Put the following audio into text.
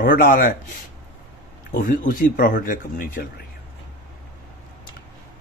Profit आ रहा है, उसी प्रॉफिट से कंपनी चल रही है।